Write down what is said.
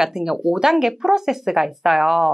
같은 경우 5단계 프로세스가 있어요.